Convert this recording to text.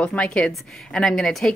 Both my kids, and I'm going to take